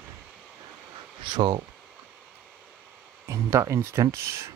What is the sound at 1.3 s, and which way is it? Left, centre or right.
Speech, right.